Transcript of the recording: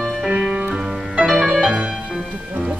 (no speech)